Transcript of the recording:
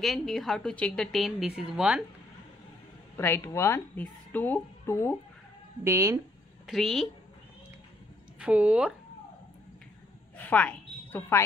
Again you have to check the 10. This is 1, write 1, this 2, 2, then 3, 4, 5. So 5.